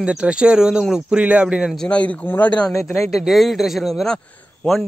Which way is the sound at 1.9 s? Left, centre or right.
Left.